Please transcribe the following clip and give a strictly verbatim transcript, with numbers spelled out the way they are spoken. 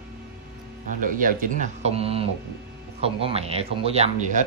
Đó, lưỡi dao chính nè, không một không có mẹ, không có dăm gì hết.